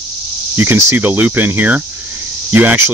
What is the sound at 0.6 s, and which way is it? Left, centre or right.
Speech, right.